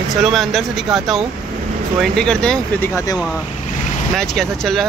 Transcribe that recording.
चलो मैं अंदर से दिखाता हूँ। सो एंट्री करते हैं, फिर दिखाते हैं वहाँ मैच कैसा चल रहा है।